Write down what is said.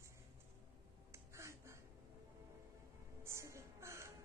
Alba. Sì.